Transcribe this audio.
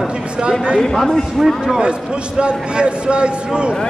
Keep standing. Πάμε sweep, George. Let's push that ear slide through.